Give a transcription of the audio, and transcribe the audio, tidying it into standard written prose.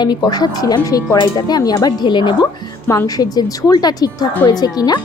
আমি কষাচ্ছিলাম সেই কড়াইটাতে আমি আবার ঢেলে নেব মাংসের যে ঝোলটা ঠিকঠাক হয়েছে কিনা।